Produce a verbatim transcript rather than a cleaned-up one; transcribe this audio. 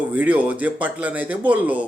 Video जे पटला नाही ते बोललो.